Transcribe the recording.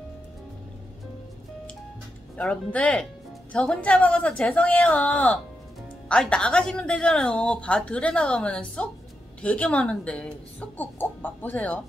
여러분들, 저 혼자 먹어서 죄송해요. 아니, 나가시면 되잖아요. 들에 나가면 쑥 되게 많은데 쑥국 꼭 맛보세요.